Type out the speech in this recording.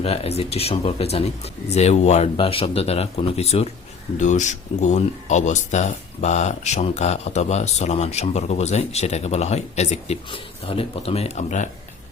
আমরা অ্যাডজেক্টিভ সম্পর্কে জানি যে ওয়ার্ড বা শব্দ দ্বারা কোনো কিছুর দোষ, গুণ, অবস্থা বা সংখ্যা অথবা চলমান সম্পর্ক বোঝায়, সেটাকে বলা হয় অ্যাডজেক্টিভ। তাহলে প্রথমে আমরা